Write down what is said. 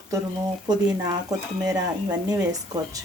తురుము, పుదీనా, కొత్తిమీర ఇవన్నీ వేసుకోవచ్చు.